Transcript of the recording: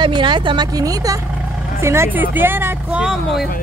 Mira esta maquinita, si no existiera, ¿cómo?